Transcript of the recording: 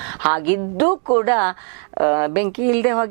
ಹಾಗಿದ್ದೂ ಕೂಡ ಬೆಂಕಿ ಇಲ್ಲದೆ.